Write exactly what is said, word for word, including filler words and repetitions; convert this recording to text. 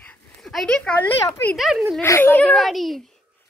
Idea കള്ളി. അപ്പൊ ഇതായിരുന്നല്ലേ പരിപാടി.